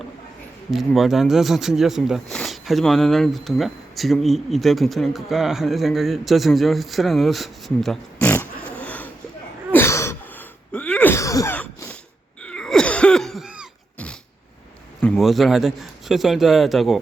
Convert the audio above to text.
말도 안 되는 선택이었습니다. 하지만 어느 날부턴가 지금 이대로 괜찮을까 하는 생각이 제 정신을 쓸어넣었습니다. 무엇을 하든 최선을 다하자고.